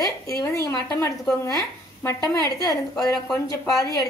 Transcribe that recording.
இது வந்து நீங்கள் மட்டமாக எடுத்துக்கோங்க. மட்டமாக எடுத்து அதில் கொஞ்சம் பாதி எடுத்து.